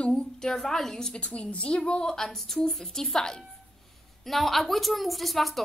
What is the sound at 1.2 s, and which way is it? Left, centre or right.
A woman's voice, left.